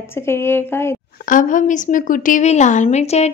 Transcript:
से करिएगा। अब हम इसमें कुटी हुई लाल मिर्च ऐड।